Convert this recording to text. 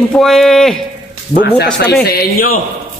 Po eh, bubutas kami. Sa inyo.